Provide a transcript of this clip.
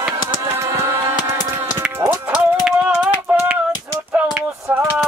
उठौँ अब जुटौँ।